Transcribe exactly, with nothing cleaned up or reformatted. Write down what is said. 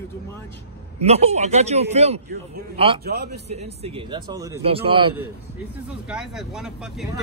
Too much. No, I got you on film. Your, your I- job is to instigate. That's all it is. We know That's not- what it is. It's just those guys that want to fucking.